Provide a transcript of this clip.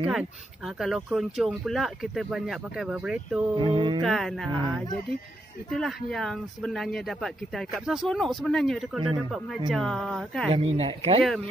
Kan. Kalau keroncong pula kita banyak pakai vibrato kan. Jadi itulah yang sebenarnya dapat kita kat pasal seronok sebenarnya kalau dapat mengajar kan. Yang minat kan? Ya.